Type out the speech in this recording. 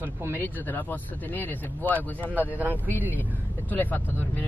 Il pomeriggio te la posso tenere se vuoi, così andate tranquilli e tu l'hai fatta dormire.